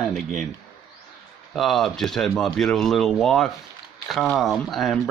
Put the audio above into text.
And again, I've just had my beautiful little wife come and